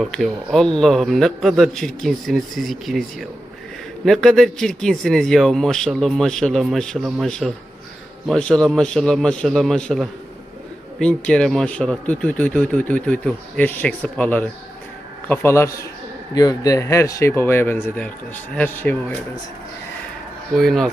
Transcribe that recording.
Bak ya, Allah'ım ne kadar çirkinsiniz siz ikiniz ya. Ne kadar çirkinsiniz ya. Maşallah maşallah maşallah maşallah. Maşallah maşallah maşallah maşallah. Bin kere maşallah. Tu tu tu tu tu tu tu tu. Eşek sıpaları. Kafalar, gövde, her şey babaya benzedi arkadaşlar. Her şey babaya benzedi. Boyun altı.